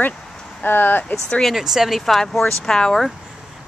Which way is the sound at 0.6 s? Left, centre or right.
Left.